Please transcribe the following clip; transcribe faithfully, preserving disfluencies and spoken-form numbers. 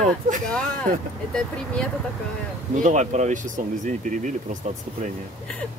Да, это примета такая. Ну давай про вещий сон, извини, перебили, просто отступление.